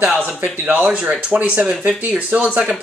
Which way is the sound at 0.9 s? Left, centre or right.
Centre.